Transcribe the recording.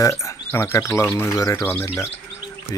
കണക്കായിട്ടുള്ളതൊന്നും ഇതുവരെയായിട്ട് വന്നില്ല.